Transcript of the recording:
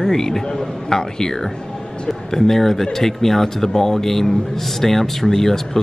Buried out here. Then there are the Take Me Out to the Ball Game stamps from the U.S.